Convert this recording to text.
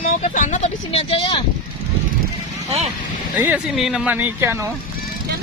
Mau ke sana atau di sini aja ya? Iya sini nemani Kiano.